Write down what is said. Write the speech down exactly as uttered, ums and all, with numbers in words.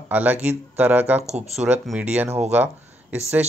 अलग ही तरह का खूबसूरत मीडियन होगा। इससे।